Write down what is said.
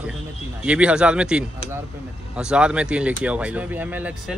ये भी 1000 में 3, 1000 रुपये में 3, 1000 में 3 लेके आओ भाई लोग। भी M L XL।